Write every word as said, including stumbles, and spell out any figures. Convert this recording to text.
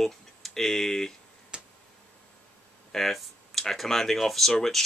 A, uh, a commanding officer, which